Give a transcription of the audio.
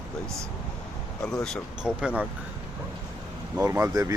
Arkadaşlar, Kopenhag normalde bir